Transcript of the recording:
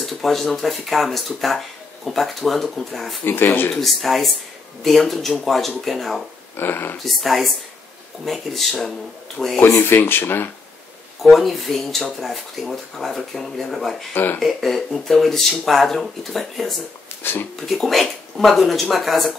Tu pode não traficar, mas tu tá compactuando com o tráfico. Entendi. Então tu estás dentro de um código penal. Uhum. Tu estás, como é que eles chamam? Tu és conivente, né? Conivente ao tráfico. Tem outra palavra que eu não me lembro agora. Então eles te enquadram e tu vai presa. Sim. Porque como é que uma dona de uma casa